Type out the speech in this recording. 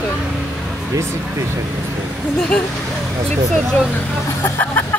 10 тысяч они стоят. Лицо Джона.